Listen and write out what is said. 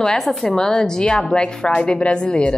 Essa semana, dia Black Friday brasileira.